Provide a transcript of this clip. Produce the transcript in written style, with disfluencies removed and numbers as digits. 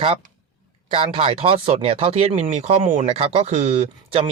ครับ การถ่ายทอดสดเนี่ยเท่าที่แอดมินมีข้อมูลนะครับก็คือจะมี